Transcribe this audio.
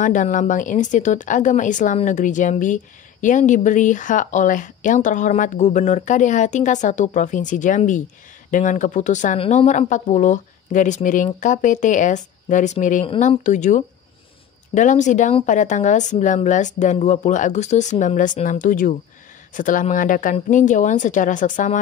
Dan lambang Institut Agama Islam Negeri Jambi yang diberi hak oleh Yang Terhormat Gubernur KDH tingkat 1 Provinsi Jambi dengan keputusan nomor 40 garis miring KPTS garis miring 67 dalam sidang pada tanggal 19 dan 20 Agustus 1967 setelah mengadakan peninjauan secara seksama.